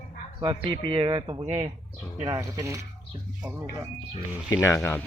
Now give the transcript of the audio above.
ว่า4 ปีก็ตัวพวกนี้ปีหน้าก็เป็นออกลูกแล้ว พี่นาครับ